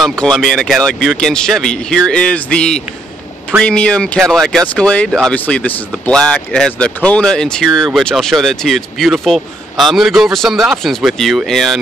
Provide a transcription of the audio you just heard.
From Columbiana Cadillac Buick and Chevy. Here is the premium Cadillac Escalade. Obviously, this is the black. It has the Kona interior, which I'll show that to you. It's beautiful. I'm going to go over some of the options with you and